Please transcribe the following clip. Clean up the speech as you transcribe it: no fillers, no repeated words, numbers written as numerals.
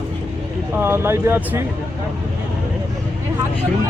লাইভে আছি।